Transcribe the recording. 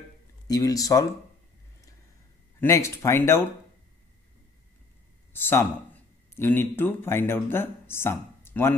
You will solve. Next, find out sum. You need to find out the sum. One.